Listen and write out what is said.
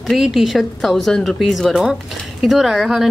3 T-shirt 1000 rupees வரும். இது ஒரு அழகான.